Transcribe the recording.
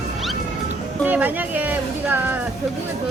근데 만약에 우리가 결국에.